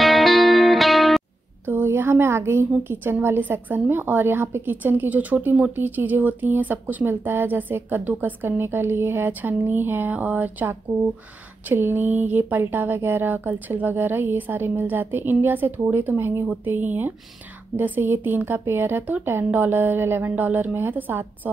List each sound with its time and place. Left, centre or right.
0.0 s music: centre
1.7 s a woman's voice: right